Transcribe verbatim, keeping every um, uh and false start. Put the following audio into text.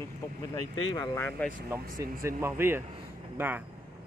ពុកមានអីទេបាទឡានហើយសំណុំស៊ីនស៊ីនរបស់វាបាទ។